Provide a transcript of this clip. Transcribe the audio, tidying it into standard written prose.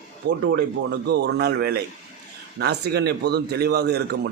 போட்டு உடைப்பவனுக்கு ஒரு நாள் வேலை. நாஸ்திகன் எப்போதும் தெளிவாக இருக்க முடியும்.